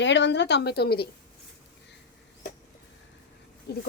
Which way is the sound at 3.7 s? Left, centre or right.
Left.